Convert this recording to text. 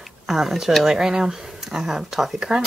It's really late right now. I have Toffee Crunch.